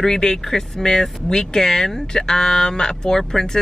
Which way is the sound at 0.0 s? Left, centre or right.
Centre.